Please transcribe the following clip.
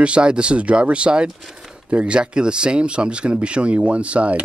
Side, this is the driver's side. They're exactly the same, so I'm just going to be showing you one side.